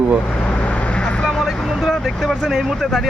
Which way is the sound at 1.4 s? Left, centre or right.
Centre.